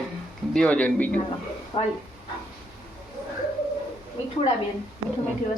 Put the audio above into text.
દેવો જોઈને બીજું. હાલ. મીઠુડા બેન, મીઠું મીઠી.